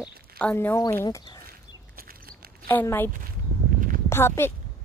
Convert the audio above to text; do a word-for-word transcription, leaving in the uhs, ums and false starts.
Annoying. And my puppet.